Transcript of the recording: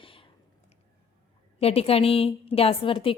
या ठिकाणी गॅसवरती.